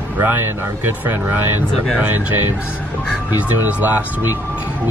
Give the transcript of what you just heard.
Ryan, our good friend Ryan, What's up, guys? Ryan James. He's doing his last week.